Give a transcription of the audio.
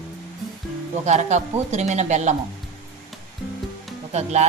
ఒక అరకప్పు తురిమిన బెల్లము, ఒక గ్లాస్.